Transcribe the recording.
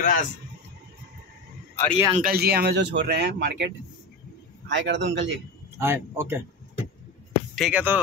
राज। और ये अंकल जी हमें जो छोड़ रहे हैं मार्केट, हाय कर दो अंकल जी। हाय, ओके। ठीक है, तो।